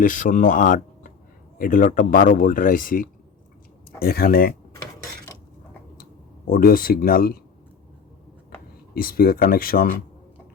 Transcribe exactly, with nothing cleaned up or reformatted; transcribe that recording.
শূন্য আট, এটা হলো একটা বারো ভোল্টের আইসি। এখানে audio signal, speaker connection.